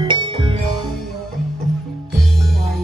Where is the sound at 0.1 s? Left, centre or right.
Centre.